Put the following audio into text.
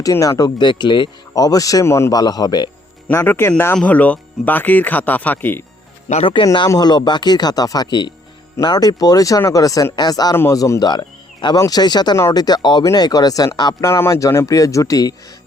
দুটি নাটক দেখলে অবশ্যই মন ভালো হবে। নাটকের নাম হলো বাকির খাতা ফাঁকি। নাটকের নাম হলো বাকির খাতা ফাঁকি। নাটকটি পরিচালনা করেছেন SR Majumdar এবং সেই সাথে নাটকটিতে অভিনয় করেছেন আপনার আমার জনপ্রিয় জুটি।